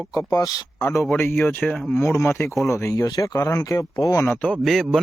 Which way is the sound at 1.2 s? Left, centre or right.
Left.